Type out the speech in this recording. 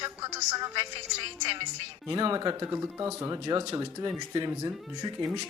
Çöp kutusunu ve filtreyi temizleyin. Yeni anakart takıldıktan sonra cihaz çalıştı ve müşterimizin düşük emiş.